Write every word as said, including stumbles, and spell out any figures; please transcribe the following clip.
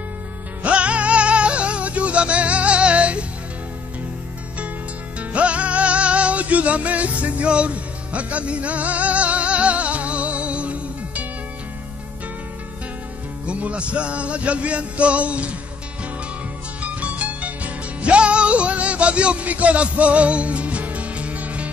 Ayúdame, ayúdame, Señor, a caminar como las alas y el viento. Yo elevo a Dios mi corazón.